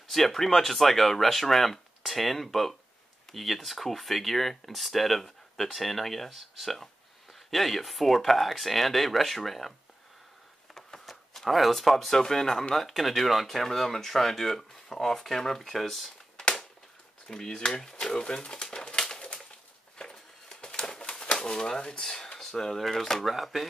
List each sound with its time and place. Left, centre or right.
0.1 s speech: centre
11.1 s speech: centre
17.6 s pigeon: centre
20.0 s typewriter: centre
22.0 s speech: centre